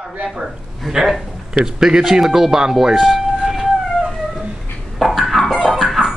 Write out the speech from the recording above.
Rapper. Okay. Okay, it's Big Itchy and the Gold Bond Boys.